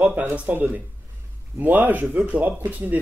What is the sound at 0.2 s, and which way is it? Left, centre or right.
Speech, right.